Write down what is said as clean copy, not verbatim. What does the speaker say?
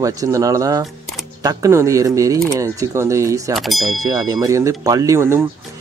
வச்சிருந்தனால தான் டக்குன்னு வந்து எறும்பு ஏறி என் சிக்கன் வந்து ஈஸியாக அஃபெக்ட் ஆயிடுச்சு. அதே மாதிரி வந்து பல்லி வந்து.